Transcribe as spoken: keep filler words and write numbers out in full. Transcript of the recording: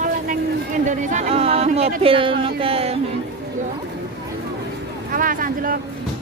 Neng Indonesia neng Oh, mobil ngono kae. Awas anjlok.